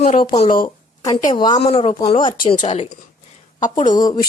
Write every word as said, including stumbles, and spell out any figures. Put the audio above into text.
రూపంలో అంటే వామన రూపంలో అర్చించాలి. అప్పుడు.